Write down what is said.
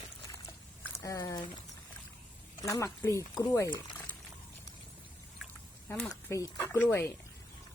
น้ำหมักปลีกล้วย น้ำหมักปลีกล้วย